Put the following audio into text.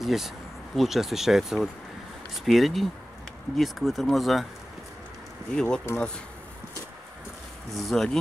Здесь лучше освещается вот спереди дисковые тормоза. И вот у нас сзади.